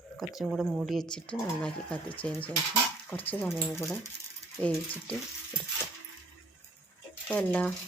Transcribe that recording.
കുറച്ചും കൂടെ മൂടി വെച്ചിട്ട് നന്നാക്കി കത്തിച്ചതിന് ശേഷം കുറച്ച് സമയം കൂടെ വേവിച്ചിട്ട് എടുക്കുക. അപ്പോൾ എല്ലാ.